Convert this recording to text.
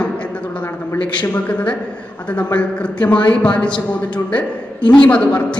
എന്നുള്ളതാണ് നമ്മൾ ലക്ഷ്യം വെക്കുന്നത്. അത് നമ്മൾ കൃത്യമായി പാലിച്ചു പോന്നിട്ടുണ്ട്. ഇനിയും അത് വർദ്ധിക്കും.